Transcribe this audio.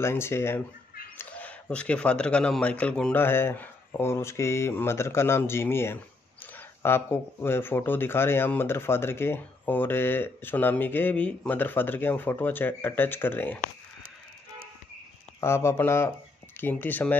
Line से है। उसके फादर का नाम माइकल गोंडा है और उसकी मदर का नाम जिमी है। आपको फ़ोटो दिखा रहे हैं हम मदर फादर के, और सुनामी के भी मदर फादर के हम फ़ोटो अटैच कर रहे हैं। आप अपना कीमती समय।